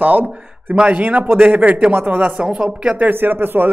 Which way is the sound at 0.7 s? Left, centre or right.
Right.